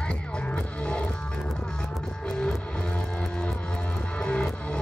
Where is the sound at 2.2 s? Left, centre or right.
Centre.